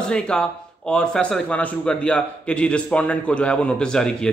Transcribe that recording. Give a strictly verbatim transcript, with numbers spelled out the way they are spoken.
नहीं कहा और फैसला लिखवाना शुरू कर दिया कि जी रिस्पोंडेंट को जो है वो नोटिस जारी किया।